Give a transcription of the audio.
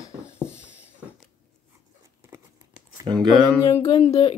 Young Gun. On a une Young Gun de